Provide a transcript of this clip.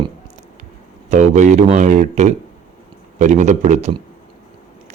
തൗബയിലുമായിട്ട് പരിമിതപ്പെടുത്തും.